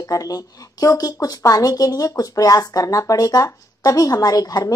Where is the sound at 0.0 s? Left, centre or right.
Left.